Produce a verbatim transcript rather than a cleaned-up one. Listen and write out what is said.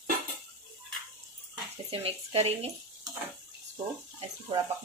अच्छे से मिक्स करेंगे इसको, ऐसे थोड़ा पकने।